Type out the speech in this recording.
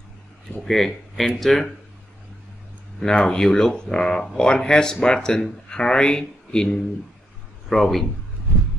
Okay, enter. Now you look on hatch pattern high in drawing.